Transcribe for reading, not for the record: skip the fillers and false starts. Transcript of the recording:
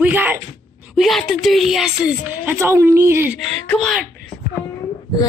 We got the 3DSs. That's all we needed. Come on.